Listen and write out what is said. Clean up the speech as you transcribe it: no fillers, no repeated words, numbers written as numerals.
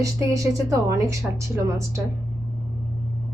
দেশ থেকে এসেছে তো অনেক স্বাদ ছিল মাছটার।